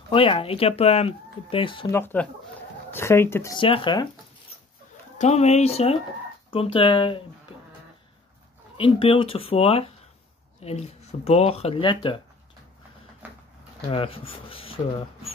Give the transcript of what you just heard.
Oh ja, ik ben nog vergeten te zeggen. Kan wezen, komt in beeld voor een verborgen letter.